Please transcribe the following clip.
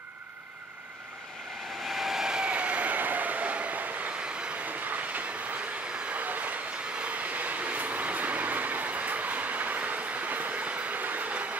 (no speech)